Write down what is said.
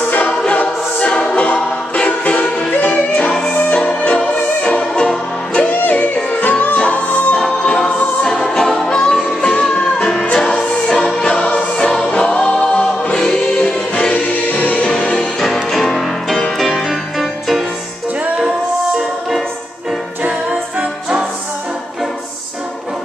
A closer walk with thee. Just a closer walk with thee. Just a closer walk with thee. Just a closer walk with thee. Just a closer.